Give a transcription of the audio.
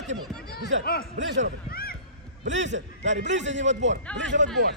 Ему. Бежать. Ближе, Роберт. Ближе, Дарья, ближе, не во двор. Ближе во двор.